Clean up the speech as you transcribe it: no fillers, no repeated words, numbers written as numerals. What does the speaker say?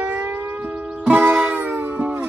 (no speech)